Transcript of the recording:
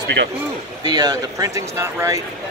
Speak up. The printing's not right.